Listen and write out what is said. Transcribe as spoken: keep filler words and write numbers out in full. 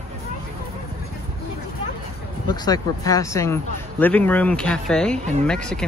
Looks like we're passing Living Room Cafe and Mexican.